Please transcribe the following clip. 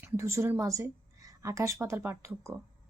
দুজনের মাঝে আকাশ পাতাল পার্থক্য।